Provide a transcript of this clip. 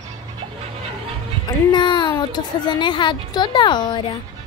Não, eu tô fazendo errado toda hora.